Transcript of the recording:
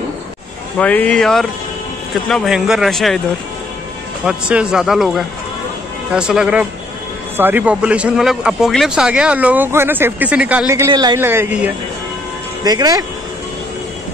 भाई यार कितना भयंकर रश है इधर, हद से ज़्यादा लोग हैं। ऐसा लग रहा है सारी पॉपुलेशन, मतलब अपोकलिप्स आ गया और लोगों को है ना सेफ्टी से निकालने के लिए लाइन लगाई गई है। देख रहे हैं?